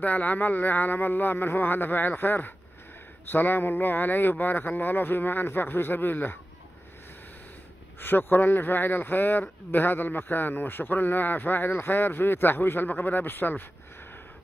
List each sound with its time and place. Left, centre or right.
0.0 s a man's voice: left
8.0 s a man's voice: left